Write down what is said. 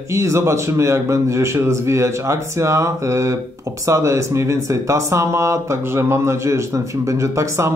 I zobaczymy, jak będzie się rozwijać akcja. Obsada jest mniej więcej ta sama, także mam nadzieję, że ten film będzie tak samo.